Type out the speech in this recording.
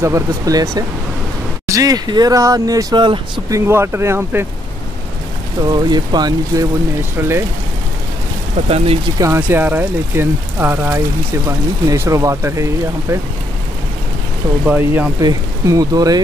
ज़बरदस्त प्लेस है जी। ये रहा natural spring water यहाँ पे। तो ये पानी जो है वो नेचुरल है, पता नहीं जी कहाँ से आ रहा है, लेकिन आ रहा है यहीं से पानी, नेचुरल वाटर है ये यहाँ पे। तो भाई यहाँ पे मुँह धो रहे।